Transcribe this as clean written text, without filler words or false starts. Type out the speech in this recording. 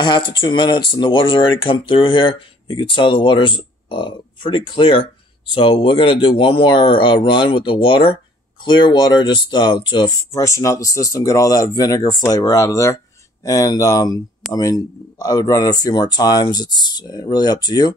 A half to 2 minutes, and the water's already come through here. You can tell the water's pretty clear. So we're going to do one more run with the water, clear water, just to freshen up the system, get all that vinegar flavor out of there. And I mean, I would run it a few more times. It's really up to you.